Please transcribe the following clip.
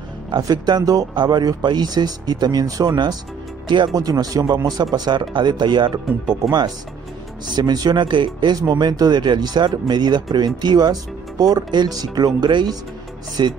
afectando a varios países y también zonas que a continuación vamos a pasar a detallar un poco más. Se menciona que es momento de realizar medidas preventivas por el ciclón Grace. Se